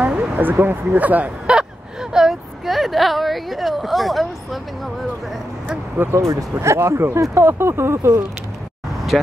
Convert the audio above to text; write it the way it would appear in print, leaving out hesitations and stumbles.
How's it going from your side? Oh, it's good. How are you? Oh, I'm slipping a little bit. Look what we're just about to walk over. Oh.